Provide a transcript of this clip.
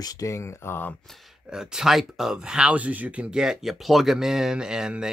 Interesting type of houses you can get. You plug them in and